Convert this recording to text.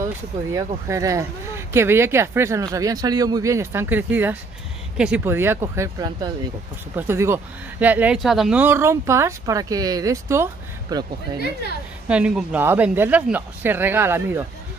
Se podía coger, que veía que las fresas nos habían salido muy bien y están crecidas, que si podía coger plantas, digo, por supuesto, digo, le he dicho a Adam, no rompas para que de esto, pero coger, no hay ningún, no, venderlas no, se regala, miro.